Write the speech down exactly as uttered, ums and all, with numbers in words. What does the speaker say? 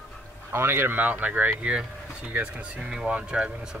I want to get a mount like right here so you guys can see me while I'm driving and stuff.